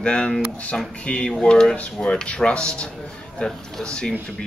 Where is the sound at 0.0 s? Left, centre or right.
Centre.